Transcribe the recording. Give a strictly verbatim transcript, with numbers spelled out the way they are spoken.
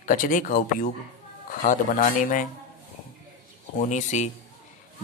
कचरे का उपयोग खाद बनाने में होने से।